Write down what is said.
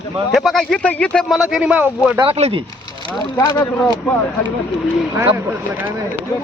हे बघा, इथं इथं मला त्यांनी डराकलं ती.